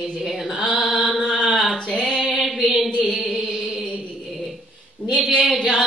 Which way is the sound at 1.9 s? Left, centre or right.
Centre.